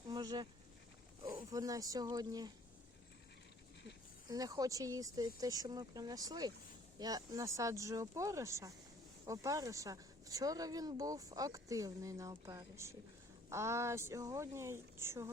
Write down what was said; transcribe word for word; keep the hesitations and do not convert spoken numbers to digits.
Може, вона сьогодні не хоче їсти те, що ми принесли. Я насаджую опариша. Опариша. Вчора він був активний на опариші, а сьогодні чого.